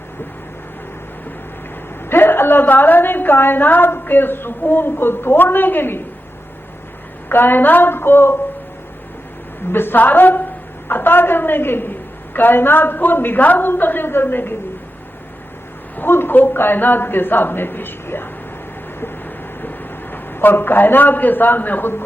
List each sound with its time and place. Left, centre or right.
2.0 s a woman's voice: left
7.3 s a woman's voice: left
9.7 s a woman's voice: left
16.0 s a woman's voice: left
19.6 s a man's voice: left